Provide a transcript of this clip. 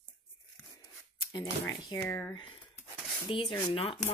And then right here, these are not